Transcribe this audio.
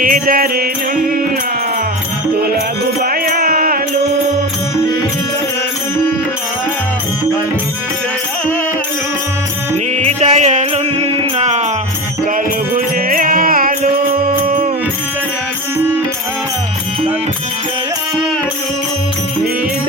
దరినున్న తులగు భయాలు. నీ దయలున్నా కలుగు జయాలు. నీ.